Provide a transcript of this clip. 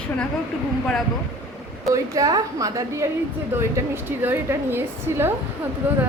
সোনাকেও একটু ঘুম পাড়াবো। দইটা মাদার ডেয়ারির যে দইটা, মিষ্টি দই, এটা নিয়ে এসেছিলো। তো।